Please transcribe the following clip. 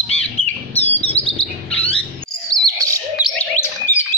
(no speech)